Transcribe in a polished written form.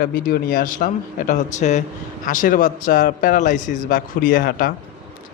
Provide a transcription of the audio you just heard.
Video নিয়ে আসলাম। এটা হচ্ছে হাঁসের বাচ্চা প্যারালাইসিস বা খুঁড়িয়ে হাঁটা।